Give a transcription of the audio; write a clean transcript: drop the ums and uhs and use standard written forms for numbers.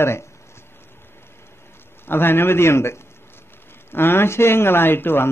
വേറെ, അതനവധിയുണ്ട്. ആശയങ്ങളായിട്ട്.